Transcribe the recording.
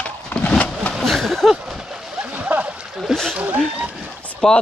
Spadł.